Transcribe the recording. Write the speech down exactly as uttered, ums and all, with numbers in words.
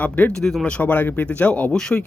Update যদি তোমরা সবার আগে পেতে চাও, অবশ্যই।